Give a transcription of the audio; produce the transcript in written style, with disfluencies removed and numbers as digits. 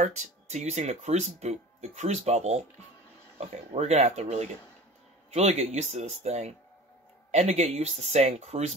To using the cruise bubble. Okay, we're gonna have to really get used to this thing, and to get used to saying cruise.